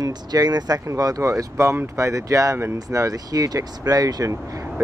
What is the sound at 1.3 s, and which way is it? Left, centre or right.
Speech, right.